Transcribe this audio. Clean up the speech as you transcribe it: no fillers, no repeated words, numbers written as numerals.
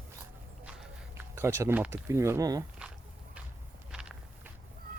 Kaç adım attık bilmiyorum ama.